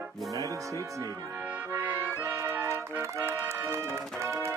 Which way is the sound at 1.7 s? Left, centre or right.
Right.